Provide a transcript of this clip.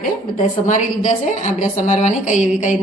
બધા સમારી લીધા છે. આ બધા સમારવાની કંઈ એવી કંઈ.